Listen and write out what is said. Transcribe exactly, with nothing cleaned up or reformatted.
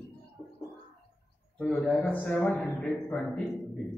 तो ये हो जाएगा seven hundred twenty B.